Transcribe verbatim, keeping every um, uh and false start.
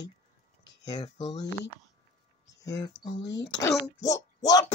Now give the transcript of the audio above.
Carefully, carefully. What? What?